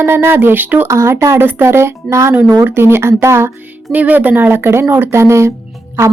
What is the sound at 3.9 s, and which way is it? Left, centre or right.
Speech, right.